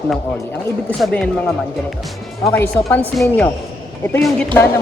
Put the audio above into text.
Ng ollie. Ang ibig ko sabihin, mga man, ganito. Okay, so pansinin nyo. Ito yung gitna ng